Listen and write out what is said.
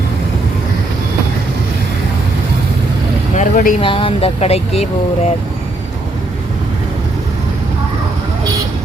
மறுபடியும் அந்த கடைக்கே போகிறார்.